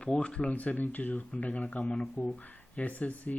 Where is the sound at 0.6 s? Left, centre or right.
Left.